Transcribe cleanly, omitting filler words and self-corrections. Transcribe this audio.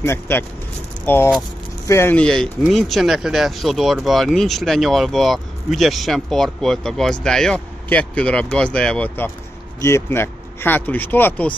Nektek. A felniei nincsenek lesodorva, nincs lenyalva, ügyesen parkolt a gazdája, kettő darab gazdája volt a gépnek. Hátul is tolató.